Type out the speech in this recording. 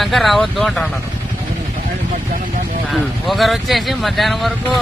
ఇంకా రావద్దు అంటున్నారు. ఒకరు వచ్చేసి మధ్యాహ్నం వరకు.